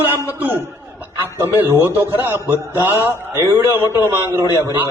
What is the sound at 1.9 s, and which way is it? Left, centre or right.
A man's voice, right.